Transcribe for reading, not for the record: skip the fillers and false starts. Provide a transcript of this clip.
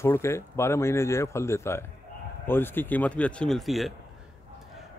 छोड़ के 12 महीने जो है फल देता है और इसकी कीमत भी अच्छी मिलती है।